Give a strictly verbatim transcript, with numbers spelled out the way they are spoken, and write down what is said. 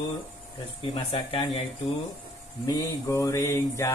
Resipi masakan iaitu mi goreng.